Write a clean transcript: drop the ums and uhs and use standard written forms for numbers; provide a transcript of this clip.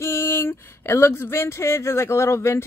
It looks vintage. There's like a little vintage.